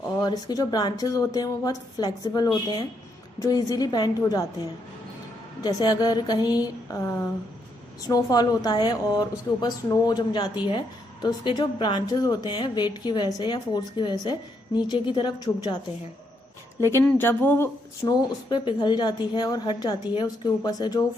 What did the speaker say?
और इसके जो ब्रांचेस होते हैं वो बहुत फ्लेक्सिबल होते हैं, जो इजीली बेंट हो जाते हैं। जैसे अगर कहीं स्नोफॉल होता है और उसके ऊपर स्नो जम जाती है तो उसके जो ब्रांचेस होते हैं वेट की वजह से या फोर्स की वजह से नीचे की तरफ झुक जाते हैं। लेकिन जब वो स्नो उस पर पिघल जाती है और हट जाती है, उसके ऊपर से जो